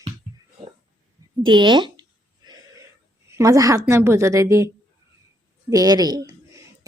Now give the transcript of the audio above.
दे, माझा हात नाही भजत आहे. दे दे रे.